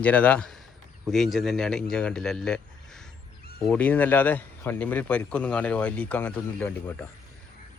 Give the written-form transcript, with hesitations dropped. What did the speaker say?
ഇഞ്ചിനതാ പുതിയ ഇഞ്ചിൻ തന്നെയാണ്. ഇഞ്ചിൻ കണ്ടില്ല, അല്ലേ ഓടിയെന്നല്ലാതെ വണ്ടിമേൽ പരിക്കൊന്നും കാണില്ല, ഓയിൽ ലീക്ക് അങ്ങനത്തെ ഒന്നും ഇല്ല വണ്ടി കേട്ടോ.